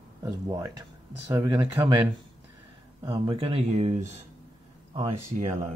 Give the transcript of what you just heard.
as white. So we're going to come in and we're going to use ice yellow.